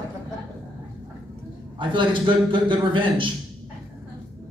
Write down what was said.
I feel like it's good, good, good revenge.